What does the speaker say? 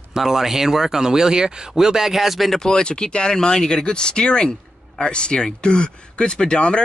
Not a lot of handwork on the wheel here. Wheel bag has been deployed, so keep that in mind. You got a good steering, good speedometer.